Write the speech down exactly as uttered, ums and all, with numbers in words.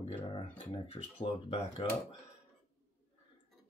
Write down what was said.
We'll get our connectors plugged back up.